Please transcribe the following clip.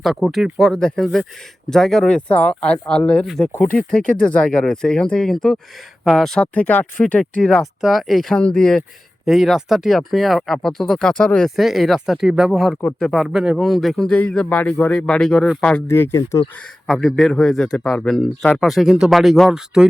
তা খুঁটির পর দেখেন যে জায়গা রয়েছে, আলের যে খুঁটির থেকে যে জায়গা রয়েছে, এখান থেকে কিন্তু 7 থেকে 8 ফিট একটি রাস্তা। এইখান দিয়ে এই রাস্তাটি আপনি আপাতত কাঁচা রয়েছে, এই রাস্তাটি ব্যবহার করতে পারবেন। এবং দেখুন যে এই যে বাড়িঘর, এই বাড়িঘরের পাশ দিয়ে কিন্তু আপনি বের হয়ে যেতে পারবেন। তার পাশে কিন্তু বাড়িঘর তৈরি।